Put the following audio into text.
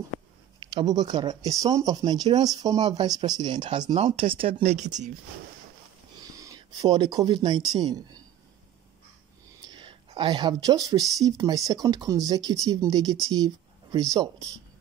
Abubakar, a son of Nigeria's former vice president, has now tested negative for the COVID-19. I have just received my second consecutive negative result.